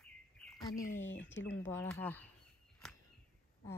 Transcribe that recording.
อันนี้ที่ลุงบอกแล้วค่ะ